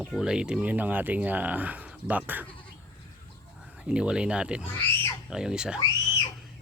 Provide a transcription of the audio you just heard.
Kulay itim yun ang ating back. Iniwalay natin. Saka yung isa.